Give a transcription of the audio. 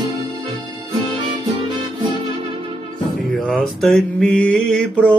Si hasta en mi